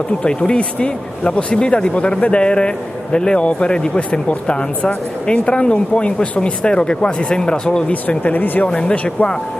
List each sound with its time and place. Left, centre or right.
0.2 s speech: left
7.9 s speech: left
8.6 s speech: centre